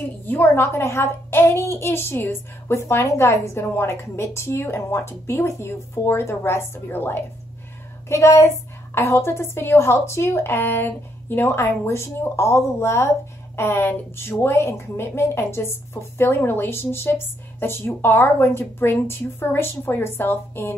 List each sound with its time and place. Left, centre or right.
0.3 s speech: left
8.1 s speech: left